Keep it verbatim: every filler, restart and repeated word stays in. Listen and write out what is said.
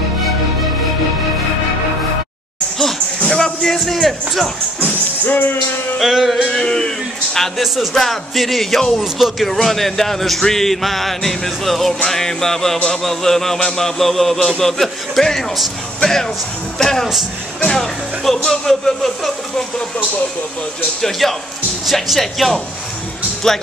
Everybody put your hands in the air. Let's go. Hey. Uh, this is rap videos looking running down the street. My name is Lil Brain. Blah blah blah blah blah blah blah blah blah blah blah. Bounce, bounce, bounce, bounce. Blah, blah, blah, blah, blah, blah, blah, blah, blah, blah, blah, blah. Yo, check, check, yo. Black.